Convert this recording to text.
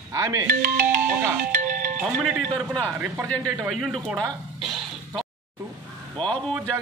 ఆమె ఒక కమ్యూనిటీ తరపున రిప్రజెంటేటివ్ అయ్యుండి కూడా బాబు.